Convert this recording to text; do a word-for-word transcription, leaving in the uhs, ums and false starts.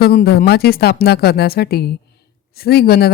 करून धर्माची स्थापना करण्यासाठी श्री गणराय.